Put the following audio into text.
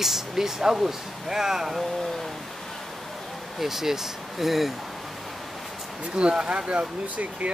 This August. Yeah. Oh. Yes. It's good. Have the music here.